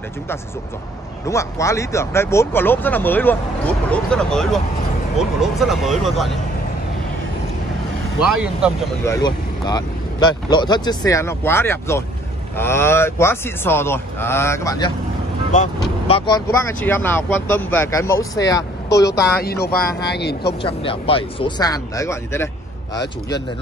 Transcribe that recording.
Để chúng ta sử dụng rồi. Đúng không ạ? Quá lý tưởng. Đây, bốn quả lốp rất là mới luôn, bốn quả lốp rất là mới luôn, bốn quả lốp rất là mới luôn các bạn nhé. Quá yên tâm cho mọi người luôn. Đấy. Đây, nội thất chiếc xe nó quá đẹp rồi. Đấy, quá xịn sò rồi. Đấy, các bạn nhé. Vâng, bà con cô bác anh chị em nào quan tâm về cái mẫu xe Toyota Innova 2007 số sàn đấy các bạn nhìn thấy đây. Đấy, chủ nhân này.